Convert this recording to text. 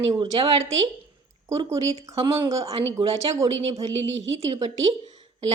ऊर्जा वाढते. कुरकुरीत, खमंग आणि गुळाच्या गोडीने भरलेली ही तिळपट्टी.